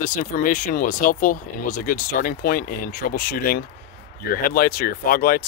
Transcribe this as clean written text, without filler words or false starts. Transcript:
This information was helpful and was a good starting point in troubleshooting your headlights or your fog lights.